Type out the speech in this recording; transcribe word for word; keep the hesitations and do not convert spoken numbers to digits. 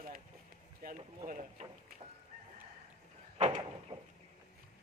ច្រើនគួរណា។